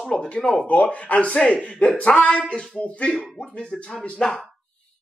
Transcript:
Of the kingdom of God and saying the time is fulfilled, which means the time is now.